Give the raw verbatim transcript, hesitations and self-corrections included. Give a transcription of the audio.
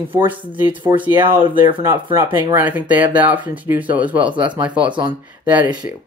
Force to force you out of there for not for not paying rent, I think they have the option to do so as well. So that's my thoughts on that issue.